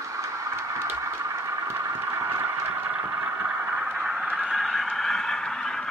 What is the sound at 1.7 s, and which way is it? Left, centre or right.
Vehicle, right.